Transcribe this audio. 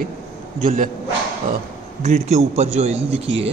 जो ग्रिड के ऊपर जो लिखी है।